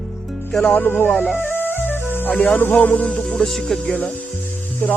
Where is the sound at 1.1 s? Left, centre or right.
Centre.